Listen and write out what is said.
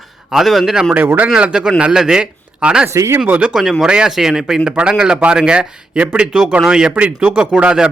அது வந்து நம்முடைய உடல் நலத்துக்கும் நல்லது. ஆனால் செய்யும்போது கொஞ்சம் முறையாக செய்யணும். இப்போ இந்த படங்களில் பாருங்கள், எப்படி தூக்கணும், எப்படி தூக்கக்கூடாது.